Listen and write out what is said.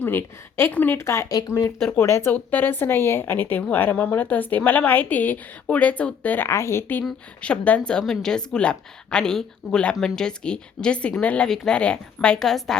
Minute, एक minute काय, एक मिनिट तर कोड्याचं उत्तरच नाही आहे. आणि तेव्हा रमा म्हणत असते, मला माहिती आहे कोड्याचं उत्तर आहे 3 शब्दांचं, म्हणजेच गुलाब. आणि गुलाब म्हणजेच की जे सिग्नलला विकणाऱ्या बायका असतात.